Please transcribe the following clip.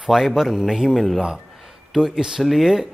Fibre नहीं मिल रहा, तो इसलिए।